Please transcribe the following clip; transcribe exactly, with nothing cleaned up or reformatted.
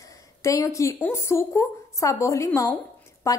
Tenho aqui um suco sabor limão, paguei